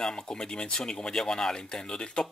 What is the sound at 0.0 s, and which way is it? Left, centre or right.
Speech, left.